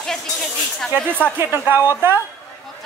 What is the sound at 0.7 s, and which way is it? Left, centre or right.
Speech, centre.